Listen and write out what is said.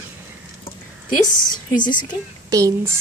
This? Who's this again? Beans.